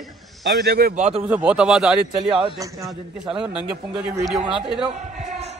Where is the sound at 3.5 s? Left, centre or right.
Centre.